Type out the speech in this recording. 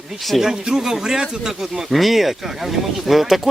Все. Друг друга в грязь вот так вот макать? Нет. Как? Я не могу. Такой.